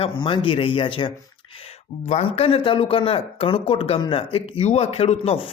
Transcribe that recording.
માંગી રહ્યા છે. વાંકાનેર તાલુકાના કણકોટ ગામના એક યુવા ખેડૂતનો.